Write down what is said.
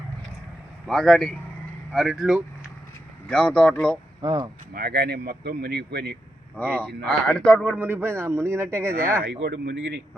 మాగాడి అరట్లు, జామ తోటలు. మాగానే మొత్తం మునిగిపోయినాయి. అరటి తోట కూడా మునిగిపోయింది. మునిగినట్టే కదా. అవి కూడా మునిగినాయి.